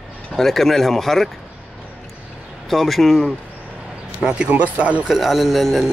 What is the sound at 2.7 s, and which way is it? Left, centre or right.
Speech, centre.